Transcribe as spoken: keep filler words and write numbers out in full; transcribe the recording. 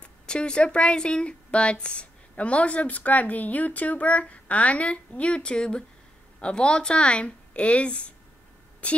Too surprising, but the most subscribed YouTuber on YouTube of all time is